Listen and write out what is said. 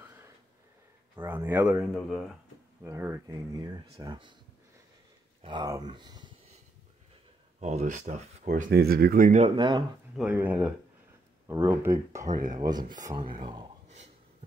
We're on the other end of the hurricane here, so all this stuff, of course, needs to be cleaned up now. I even had a real big party. That wasn't fun at all.